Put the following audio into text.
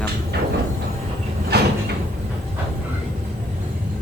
ครับ